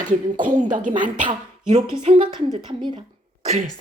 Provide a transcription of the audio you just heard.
자기는 공덕이 많다 이렇게 생각한 듯 합니다. 그래서.